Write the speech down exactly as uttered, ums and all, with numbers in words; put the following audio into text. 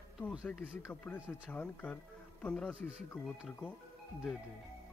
तो उसे किसी कपड़े से छान कर पंद्रह सीसी कबूतर को दे दें।